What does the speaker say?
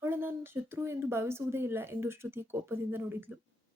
ಅವಳನ್ನು ನಾನು ಶತ್ರು ಎಂದು ಭಾವಿಸುವುದೇ ಇಲ್ಲ ಎಂದು ಶ್ರುತಿ ಕೋಪದಿಂದ ನುಡಿದ್ಲು.